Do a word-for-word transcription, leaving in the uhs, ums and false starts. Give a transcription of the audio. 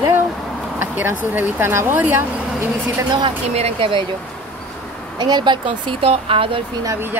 Adquieran su revista Naboria y visítenos aquí, miren qué bello. En el balconcito Adolfina Villa.